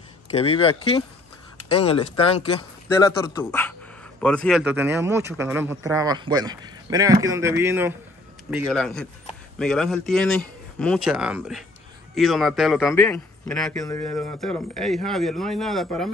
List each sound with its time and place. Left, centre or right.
0.3 s a man's voice: centre